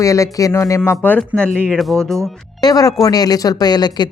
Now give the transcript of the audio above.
ಏಲಕ್ಕಿಯನ್ನು ನಿಮ್ಮ ಪರ್ಸ್ನಲ್ಲಿ ಇಡಬಹುದು. ದೇವರ ಕೋಣೆಯಲ್ಲಿ ಸ್ವಲ್ಪ ಏಲಕ್ಕಿ.